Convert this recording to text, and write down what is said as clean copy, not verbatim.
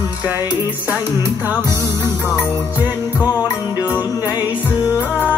Cây xanh thắm màu trên con đường ngày xưa.